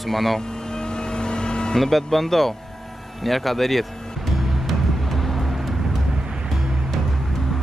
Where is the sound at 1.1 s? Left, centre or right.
Left.